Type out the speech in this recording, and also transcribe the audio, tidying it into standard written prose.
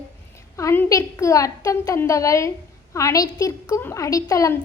அன்பிற்கு அர்த்தம் தந்தவள், அனைத்திற்கும் அடித்தளம்.